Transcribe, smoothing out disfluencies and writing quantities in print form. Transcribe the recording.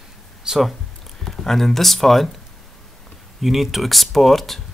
So, and in this file you need to export.